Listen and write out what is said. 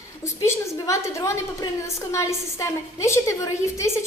Успішно збивати дрони попри недосконалі системи, нищити ворогів тисяч.